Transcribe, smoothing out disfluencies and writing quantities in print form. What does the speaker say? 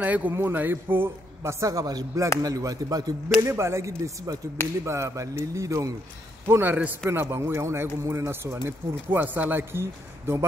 Naye komona ye mpo basaka bablague na liwa te. Bato ebele balaki desi, bato ebele baleli. Donc mpo na respect na bango, yango naye komona na sola ne pourquoi asalaki. Donc.